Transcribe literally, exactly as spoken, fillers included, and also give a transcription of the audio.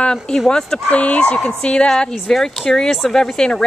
Um, he wants to please. You can see that. He's very curious of everything around.